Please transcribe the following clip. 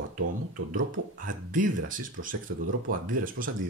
ατόμου τον τρόπο αντίδρασης, προσέξτε τον τρόπο αντίδρασης, πώς αντιδρά.